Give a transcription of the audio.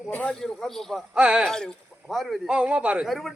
உட்காந்து பார்வதி. உமா பார்வதி. கருவ.